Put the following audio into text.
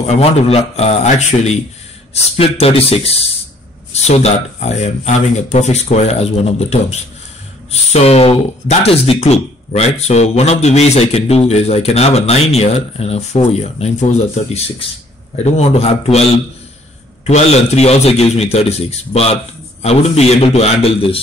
I want to actually split 36 so that I am having a perfect square as one of the terms. So that is the clue, right? So one of the ways I can do is I can have a 9 here and a 4 here. 9 4s are 36. I don't want to have 12. 12 and 3 also gives me 36, but I wouldn't be able to handle this.